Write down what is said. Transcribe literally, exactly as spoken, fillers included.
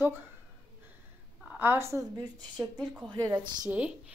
Çok arsız bir çiçektir kohlera çiçeği.